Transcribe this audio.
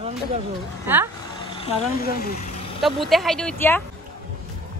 হা? তো বুটে খাই দিওঁ এতিয়া।